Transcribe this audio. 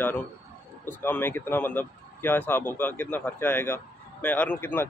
जा रहा हूँ, उस काम में कितना मतलब क्या हिसाब होगा, कितना ख़र्चा आएगा, मैं अर्न कितना।